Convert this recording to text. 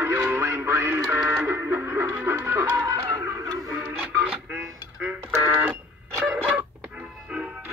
You lame brain.